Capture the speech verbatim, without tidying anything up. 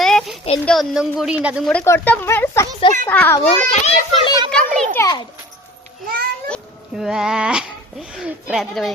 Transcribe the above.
എന്റെ ഒന്നും കൂടി ഉണ്ട്, അതും കൂടി കൊടുത്ത സക്സസ് ആവും. കംപ്ലീറ്റഡ്.